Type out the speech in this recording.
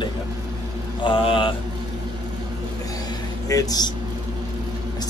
It's